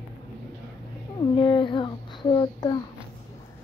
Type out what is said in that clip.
Ya esa opción.